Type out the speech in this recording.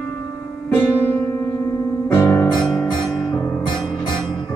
(no speech)